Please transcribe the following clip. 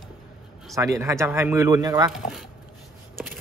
Xài điện 220 luôn nhá các bác.